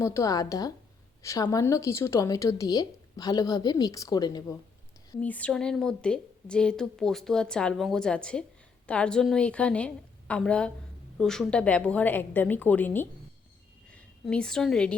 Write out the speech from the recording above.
মতো আদা, সামান্য কিছু টমেটো দিয়ে ভালোভাবে মিক্স করে নেব। মিশ্রণের মধ্যে যেহেতু পোস্ত আর চালমগজ আছে, তার জন্য এখানে আমরা রসুনটা ব্যবহার একদমই করিনি। মিশ্রণ রেডি।